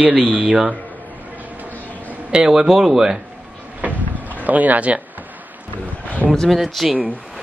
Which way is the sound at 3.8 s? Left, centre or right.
Right.